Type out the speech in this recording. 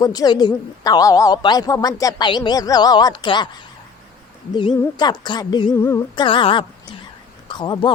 คนช่วยดึงต่อไปเพราะมันจะไปไม่รอดค่ะ ดึงกลับค่ะดึงกลับ ขอบอก